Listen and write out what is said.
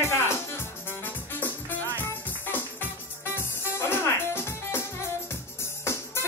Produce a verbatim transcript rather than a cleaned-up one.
か。ごびょうまえ。